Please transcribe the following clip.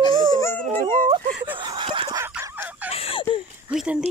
Uy, Tandi.